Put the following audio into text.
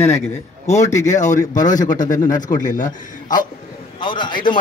ಏನಾಗಿದೆ, ಕೋರ್ಟಿಗೆ ಅವರು ಭರವಸೆ ಕೊಟ್ಟದನ್ನು ನಡೆಸ್ಕೊಡ್ಲಿಲ್ಲ. ಅವರು ಇದು.